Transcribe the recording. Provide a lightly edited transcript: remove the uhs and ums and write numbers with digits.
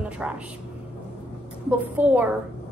In the trash before.